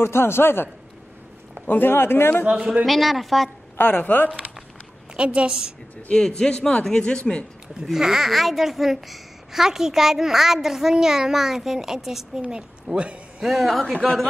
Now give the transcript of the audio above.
Bir tanışaýsak. Oň seň adyň näme? Men Arafat. Arafat. Ejeş. Ejeşmi adyň Ejeşmi? Ha, Aýdursun. Hakyky adym Aýdursun, ýöne maňa sen Ejeş diýmeli. He, hakyky adyň.